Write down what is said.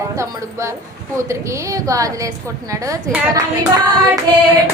తమ్ముడు కూతురికి గాజులు వేసుకుంటున్నాడు, చూసారా?